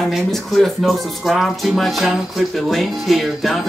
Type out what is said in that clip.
My name is Cliff. No, subscribe to my channel. Click the link here down.